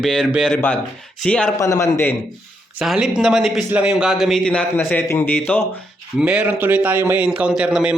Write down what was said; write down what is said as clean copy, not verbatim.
Very, very bad. CR pa naman din. Sa halip na manipis lang yung gagamitin natin na setting dito, meron tuloy tayo may encounter na may